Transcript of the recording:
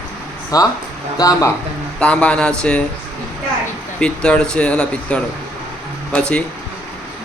હા, તાંબા. તાંબાના છે, પિત્તળ છે, એટલે પિત્તળ. પછી?